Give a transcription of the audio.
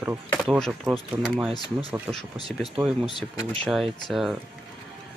Тоже просто немає смысла, то що по себестоимости получается.